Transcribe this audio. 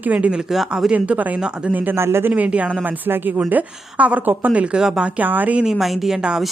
വേണ്ടി നിൽക്കുക. അവരെന്ത് പറയുന്നോ അത് നിന്റെ നല്ലതിന് വേണ്ടിയാണെന്ന് മനസ്സിലാക്കിക്കൊണ്ട് അവർക്കൊപ്പം നിൽക്കുക. ബാക്കി ആരെയും നീ മൈൻഡ് ചെയ്യേണ്ട ആവശ്യം.